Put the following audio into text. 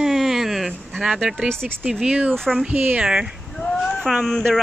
And another 360 view from here, from the